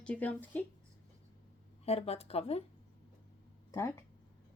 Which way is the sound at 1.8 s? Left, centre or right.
Left.